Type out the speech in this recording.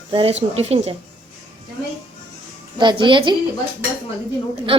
નરેશનું tiffin છે. તાર જીયાજી. બસમાં દીદી.